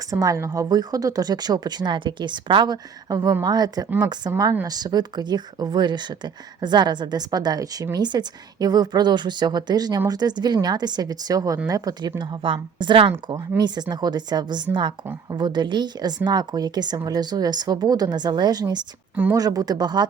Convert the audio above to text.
Максимального виходу, тож якщо ви починаєте якісь справи, ви маєте максимально швидко їх вирішити. Зараз іде спадаючий місяць, і ви впродовж усього тижня можете звільнятися від всього непотрібного вам. Зранку місяць знаходиться в знаку Водолій, знаку, який символізує свободу, незалежність. Може бути багато.